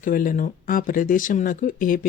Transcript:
వెళ్ళెను. ఆ ప్రదేశమునకు ఏ